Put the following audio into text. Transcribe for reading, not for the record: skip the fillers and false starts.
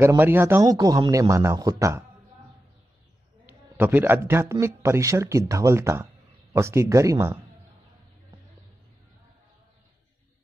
अगर मर्यादाओं को हमने माना होता तो फिर आध्यात्मिक परिसर की धवलता, उसकी गरिमा।